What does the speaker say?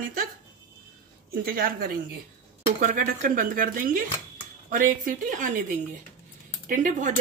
तक इंतजार करेंगे। कुकर का ढक्कन बंद कर देंगे और एक सीटी आने देंगे। टिंडे बहुत।